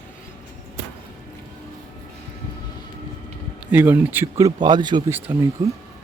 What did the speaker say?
ఇదిగోండి చిక్కుడు పాదు చూపిస్తా మీకు.